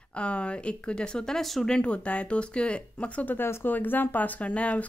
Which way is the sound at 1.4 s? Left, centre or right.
Centre.